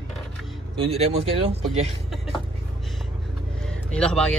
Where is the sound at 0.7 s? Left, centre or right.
Centre.